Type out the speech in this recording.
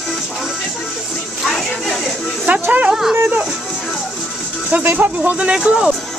Stop trying to open their door. Because they probably holding their clothes.